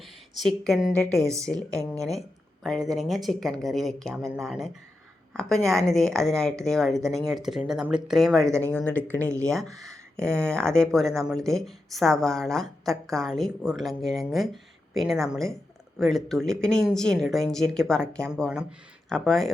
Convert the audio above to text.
ചിക്കന്റെ ടേസ്റ്റിൽ എങ്ങനെ വഴുതനങ്ങ ചിക്കൻ കറി വെക്കാമെന്നാണ്. അപ്പോൾ ഞാനിത് അതിനായിട്ടിതേ വഴുതനങ്ങ എടുത്തിട്ടുണ്ട്. നമ്മൾ ഇത്രയും വഴുതനങ്ങ ഒന്നും എടുക്കണില്ല. അതേപോലെ നമ്മളിത് സവാള, തക്കാളി, ഉരുളൻകിഴങ്ങ്, പിന്നെ നമ്മൾ വെളുത്തുള്ളി, പിന്നെ ഇഞ്ചി ഉണ്ട് കേട്ടോ. ഇഞ്ചി എനിക്ക് പറിക്കാൻ പോകണം. അപ്പോൾ.